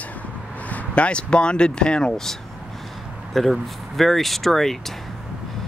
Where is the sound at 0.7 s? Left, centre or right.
Left; by 2.3 s centre.